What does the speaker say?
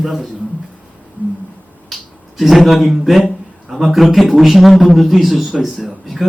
사실은. 제 생각인데 아마 그렇게 보시는 분들도 있을 수가 있어요. 그러니까.